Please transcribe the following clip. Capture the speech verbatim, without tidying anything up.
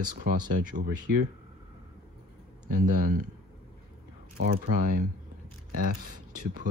This cross edge over here, and then R prime F to put.